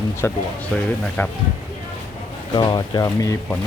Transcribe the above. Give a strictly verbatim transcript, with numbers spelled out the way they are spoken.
สะดวกซื้อนะครับ ก็จะมีผล